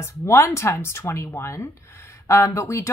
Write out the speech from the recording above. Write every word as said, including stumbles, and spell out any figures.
one times twenty-one, um, but we don't.